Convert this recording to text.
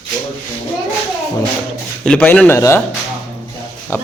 వీళ్ళు పైన ఉన్నారా?